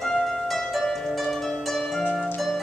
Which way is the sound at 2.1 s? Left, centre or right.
Centre.